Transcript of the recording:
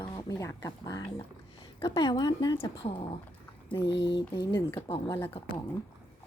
ไม่อยากกลับบ้านหรอก ก็แปลว่าน่าจะพอ ในหนึ่งกระป๋องวันละกระป๋อง